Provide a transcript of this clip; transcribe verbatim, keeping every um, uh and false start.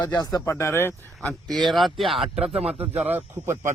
जास्त पडणार आहे आणि तेरा ते अठराचं मात्र जरा खूपच पडणार.